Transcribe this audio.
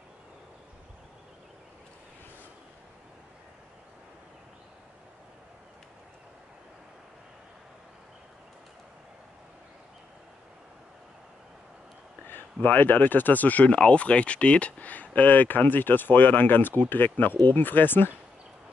Weil dadurch, dass das so schön aufrecht steht, kann sich das Feuer dann ganz gut direkt nach oben fressen.